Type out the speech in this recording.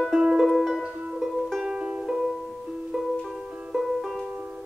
(no speech)